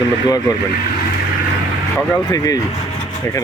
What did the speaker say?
জন্য দোয়া করবেন। সকাল থেকেই এখানে।